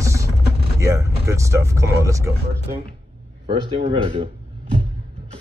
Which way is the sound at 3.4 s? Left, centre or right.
Right.